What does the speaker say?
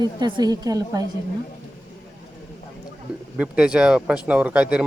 त्याचं हे केलं पाहिजे ना. बिबट्याच्या प्रश्नावर काहीतरी.